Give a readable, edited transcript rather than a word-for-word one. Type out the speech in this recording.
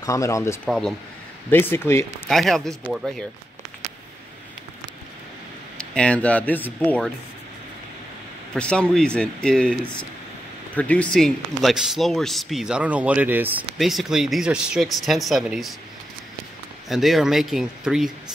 Comment on this problem. Basically, I have this board right here, and this board, for some reason, is producing like slower speeds. I don't know what it is. Basically, these are Strix 1070s, and they are making 3